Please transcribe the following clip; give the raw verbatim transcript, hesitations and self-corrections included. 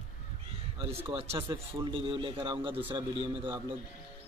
और इसको अच्छा से फुल रिव्यू लेकर आऊँगा दूसरा वीडियो में, तो आप लोग।